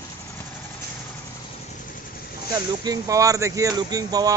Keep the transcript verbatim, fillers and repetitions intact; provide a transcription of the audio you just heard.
इसका looking power देखिए, looking power.